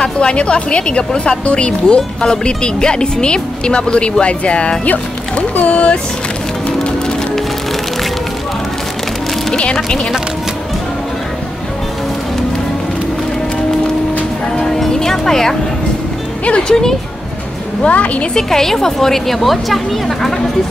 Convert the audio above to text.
Satuannya tuh aslinya 31.000. Kalau beli 3 di sini 50.000 aja. Yuk, bungkus. Ini enak, ini enak. Ini apa ya? Ini lucu nih. Wah, ini sih kayaknya favoritnya bocah nih, anak-anak pasti.